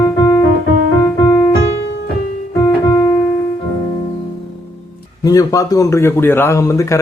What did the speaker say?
நீங்கள் பார்த்து கொண்டிருக்கக்கூடிய ராகம் வந்து